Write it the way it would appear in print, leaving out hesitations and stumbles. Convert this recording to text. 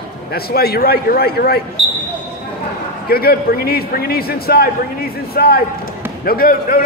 That's the way. You're right, you're right, you're right. Good, good. Bring your knees inside, bring your knees inside. No good, no.